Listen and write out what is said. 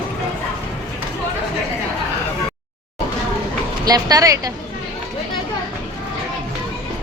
లెఫ్టా రైటా?